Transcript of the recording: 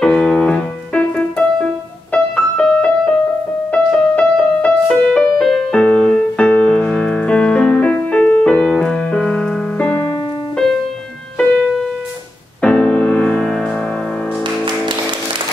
(no speech)